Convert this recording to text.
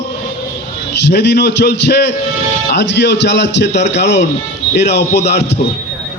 সেদিনও চলছে, আজকেও চালাচ্ছে। তার কারণ এরা অপদার্থ।